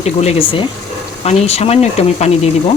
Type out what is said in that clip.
গলে গেছে, পানি সামান্য একটু আমি পানি দিয়ে দিব।